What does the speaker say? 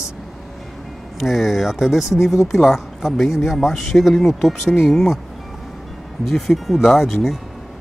Até desse nível do pilar, tá bem ali abaixo, chega ali no topo sem nenhuma dificuldade, né?